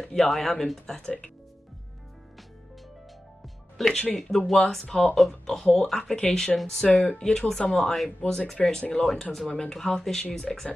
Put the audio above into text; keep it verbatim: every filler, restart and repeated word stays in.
Yeah, I am empathetic. Literally the worst part of the whole application. So year twelve summer, I was experiencing a lot in terms of my mental health issues, et cetera.